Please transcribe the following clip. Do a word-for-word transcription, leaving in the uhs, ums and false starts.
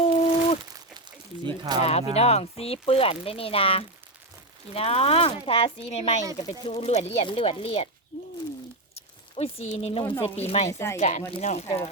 สีขาว ขาวพี่น้องสีเปื้อนได้นี่นะ พี่น้องทาสีใหม่ๆนี่ก็ไปทูเลือดเลียดเลือดเลียดอืม อุ้ยสีนี่นุ่งใส่ปีใหม่สงกรานต์พี่น้องแต่ว่า